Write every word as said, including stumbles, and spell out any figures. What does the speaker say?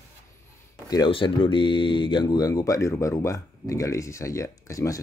Tidak usah dulu diganggu-ganggu Pak, dirubah-rubah, tinggal isi saja, kasih masuk.